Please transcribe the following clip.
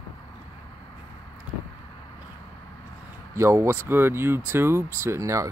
Yo, what's good, YouTube? Sitting out